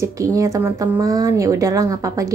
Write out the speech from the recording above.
Rezekinya ya teman-teman. Ya udahlah nggak apa-apa.